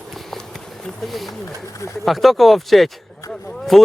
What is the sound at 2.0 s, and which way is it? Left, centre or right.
Speech, centre.